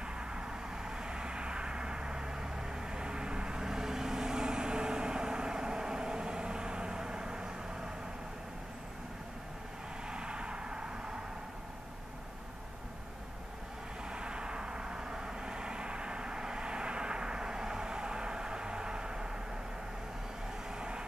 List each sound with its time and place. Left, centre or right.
0.0 s vehicle: right
10.0 s vehicle: right
14.1 s vehicle: right